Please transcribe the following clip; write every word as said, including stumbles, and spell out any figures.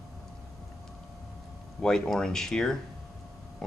White, orange here.